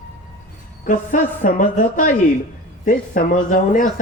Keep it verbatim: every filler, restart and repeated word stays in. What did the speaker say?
कसं समजवता येईल ते समजवण्यासाठी.